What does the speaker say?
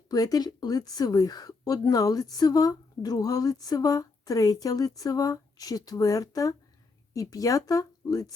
Петель лицевих. Одна лицева, друга лицева, третя лицева, четверта і п'ята лицева.